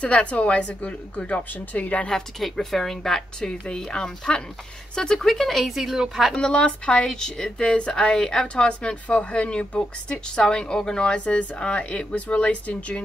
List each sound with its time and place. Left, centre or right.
0.0 s a woman's voice: left
2.4 s speech: centre
6.3 s speech: left